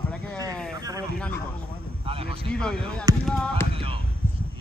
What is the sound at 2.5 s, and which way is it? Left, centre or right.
Speech, centre.